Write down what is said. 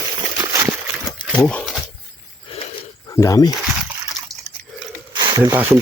Oh. Ang dami. Ayun pasong.